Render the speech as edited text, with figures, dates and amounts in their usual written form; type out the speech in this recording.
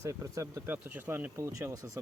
Цей прицеп до 5 числа не вийшло.